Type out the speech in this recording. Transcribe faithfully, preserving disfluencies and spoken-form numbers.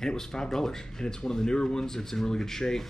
And it was five dollars. And it's one of the newer ones. It's in really good shape.